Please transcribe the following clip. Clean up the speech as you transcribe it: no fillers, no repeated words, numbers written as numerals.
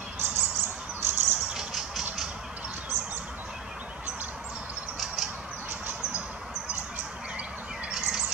(no speech)